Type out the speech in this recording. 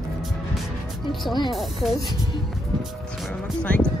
I'm showing it like this. That's what it looks like.